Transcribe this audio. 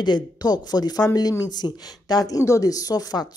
Dem talk for the family meeting that im don dey suffer.